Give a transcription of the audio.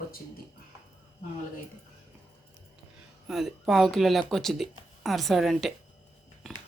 వచ్చింది మామూలుగా అయితే. అది పావు కిలో లెక్క వచ్చింది అరసాడు అంటే.